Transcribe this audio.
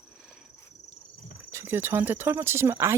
저기요, 저한테 털 묻히시면, 아,